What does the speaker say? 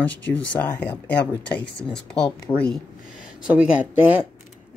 Orange juice I have ever tasted. It's Pulpri. So we got that.